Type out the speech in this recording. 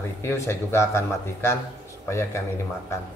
Review, saya juga akan matikan supaya ikan ini makan.